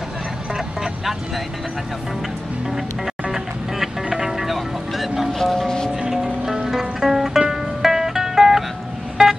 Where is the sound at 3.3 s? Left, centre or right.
Centre.